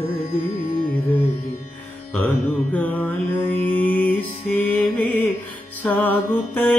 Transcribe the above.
ಇರಲಿ, ಅನುಗಾಲ ಈ ಸೇವೆ ಸಾಗುತ್ತ.